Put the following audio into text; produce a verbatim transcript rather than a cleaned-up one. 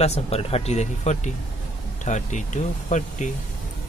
क्लासमा पऱ्यो थर्टीदेखि forty thirty to forty.